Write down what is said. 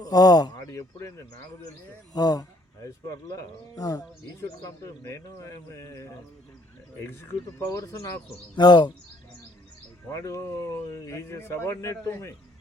వాడు ఎప్పుడైంది నాకు తెలుసు. ఐస్పర్లో ఈ should come to నేను ఎగ్జిక్యూటివ్ పవర్స్ నాకు. వాడు is subordinate to me.